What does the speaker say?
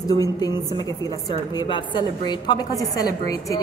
Doing things to make you feel a certain way. But celebrate, probably because you celebrated.